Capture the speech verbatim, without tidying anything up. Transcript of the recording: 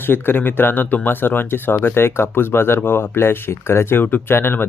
शेतकरी मित्रांनो, तुम्हा सर्वांचे स्वागत आहे कापूस बाजार भाव आपल्या शेतकऱ्याच्या यूट्यूब चॅनलमध्ये.